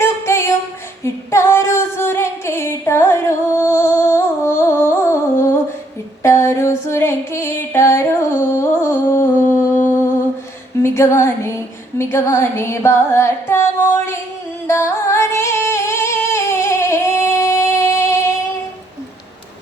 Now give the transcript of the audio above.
ുകയും ഇട്ടാരോ സുരം കേട്ടാരോ, ഇട്ടാരോ സുരം കേട്ടാരോ. മികവാനെ മികവാനെ വാർത്ത മൊഴിന്താനേ.